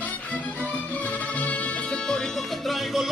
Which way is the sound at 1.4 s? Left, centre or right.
Left.